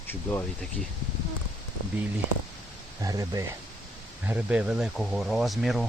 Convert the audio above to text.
Чудові такі білі гриби. Гриби великого розміру.